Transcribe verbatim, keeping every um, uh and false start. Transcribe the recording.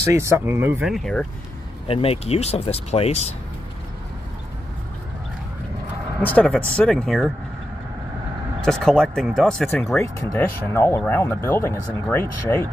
See something move in here and make use of this place. Instead of it sitting here just collecting dust. It's in great condition all around. The building is in great shape.